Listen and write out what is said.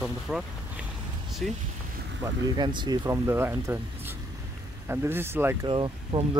From the front, see, but we can see from the entrance. And this is like from